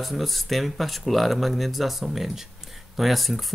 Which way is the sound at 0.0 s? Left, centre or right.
Centre.